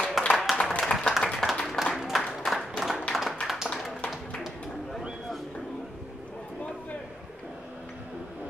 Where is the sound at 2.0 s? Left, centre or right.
Centre.